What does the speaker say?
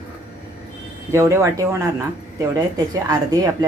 जेवढे वाटे होणार ना तेवढे त्याचे अर्धे आपल्या.